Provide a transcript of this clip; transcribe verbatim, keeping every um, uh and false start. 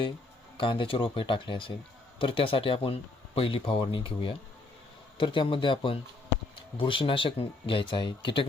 कांद्याचे रोपे टाकले असेल तर त्यासाठी आपण पहिली फवारणी घेऊया. तर त्यामध्ये आपण बुरशीनाशक घ्यायचं आहे, कीटक.